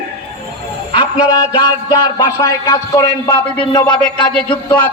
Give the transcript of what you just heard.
আপনারা যার যার বাসায় কাজ করেন বা বিভিন্নভাবে কাজে যুক্ত।